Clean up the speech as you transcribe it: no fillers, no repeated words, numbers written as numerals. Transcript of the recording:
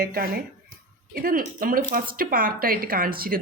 ാണ് ഇത് നമ്മൾ ഫസ്റ്റ് പാർട്ടായിട്ട് കാണിച്ചിരുന്നു.